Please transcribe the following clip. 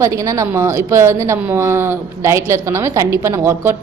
பார்த்திங்கன்னா நம்ம இப்போ வந்து நம்ம டயட்டில் இருக்கணும்னாவே கண்டிப்பாக நம்ம ஒர்க் அவுட்.